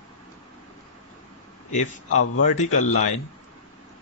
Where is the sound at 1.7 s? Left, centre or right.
Left.